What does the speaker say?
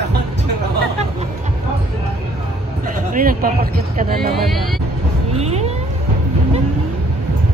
Uy, nagpapakit ka na naman.